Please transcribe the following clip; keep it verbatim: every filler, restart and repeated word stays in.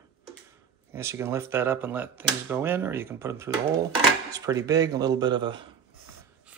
I guess you can lift that up and let things go in, or you can put them through the hole. It's pretty big, a little bit of a